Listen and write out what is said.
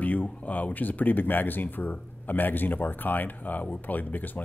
Review, which is a pretty big magazine for a magazine of our kind. We're probably the biggest one.